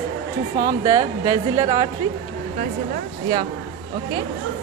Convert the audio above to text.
To form the basilar artery. Basilar? Yeah. Okay.